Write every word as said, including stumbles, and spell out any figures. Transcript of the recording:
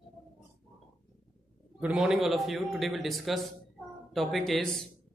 Good morning all of you. Today we'll discuss topic is